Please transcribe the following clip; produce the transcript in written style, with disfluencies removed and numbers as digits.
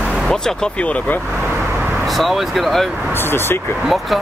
What's your coffee order, bro? So I always get an oat. This is a secret. Mocha.